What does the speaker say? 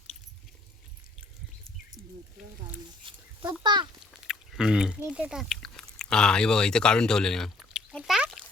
पप्पा. इथे टाक. हा, हे बघा, इथे काढून ठेवले. टाक.